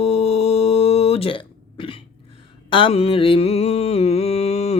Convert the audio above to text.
আমরিম।